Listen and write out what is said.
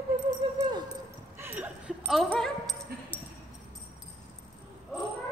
Over. Over.